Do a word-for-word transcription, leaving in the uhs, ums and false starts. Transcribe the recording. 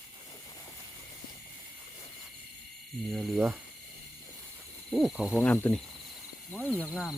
เหลือเหลือ โอ้เขาเขางามตัวนี้ ไม่อยากงาม